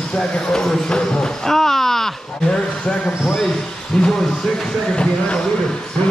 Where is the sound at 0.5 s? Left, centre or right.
Centre.